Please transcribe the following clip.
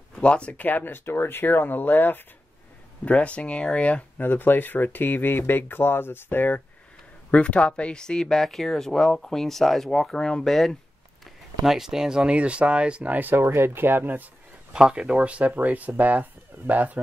Lots of cabinet storage here on the left. Dressing area, another place for a TV, big closets there. Rooftop AC back here as well, queen size walk around bed. Nightstands on either side, nice overhead cabinets. Pocket door separates the bathroom.